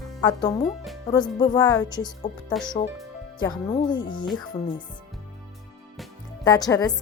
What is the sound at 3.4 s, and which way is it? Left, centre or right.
Speech, centre.